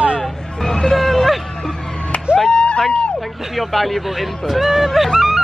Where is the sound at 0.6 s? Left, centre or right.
Centre.